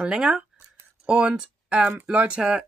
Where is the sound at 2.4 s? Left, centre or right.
Centre.